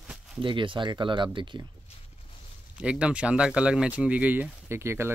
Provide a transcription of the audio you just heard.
देखिए सारे कलर आप देखिए, एकदम शानदार कलर मैचिंग दी गई है। एक ये कलर।